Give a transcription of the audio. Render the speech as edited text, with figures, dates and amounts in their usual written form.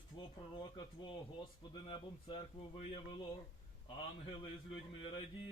Рождество пророка Твого, Господи, небом церкву виявило, ангели з людьми радіють.